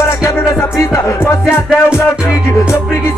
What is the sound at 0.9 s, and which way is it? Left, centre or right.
Music, left.